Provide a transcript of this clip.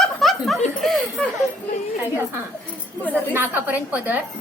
हा. नाकापर्यंत पदर.